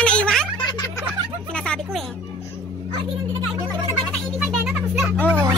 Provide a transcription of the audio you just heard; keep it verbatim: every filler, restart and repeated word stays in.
Naiwan? Sinasabi ko eh. Oh, hindi nang ginagawa. Hindi na eighty-five, tapos na. Oo.